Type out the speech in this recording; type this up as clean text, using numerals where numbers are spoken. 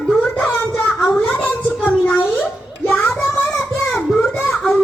दुर्दयांच्या अवलाद्यांची कमी नाही. या जमान्यात या दुर्दय.